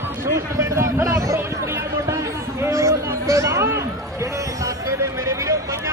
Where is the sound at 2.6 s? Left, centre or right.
Right.